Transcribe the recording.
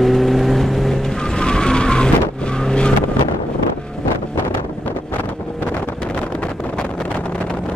(no speech)